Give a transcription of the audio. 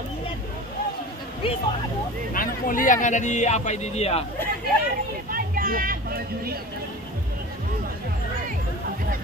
Nanu mo lia ngana di apa ini dia?